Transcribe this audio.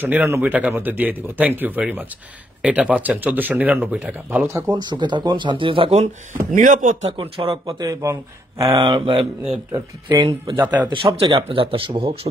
99 টাকার মধ্যে দিয়ে দিব। Thank you very much. এটা পাচ্ছেন 1499 টাকা। ভালো থাকুন, সুখে থাকুন, শান্তিতে থাকুন, নিরাপদ থাকুন সড়ক পথে এবং ট্রেন যাতায়াতে সব জায়গায় আপনার যাত্রা শুভ হোক।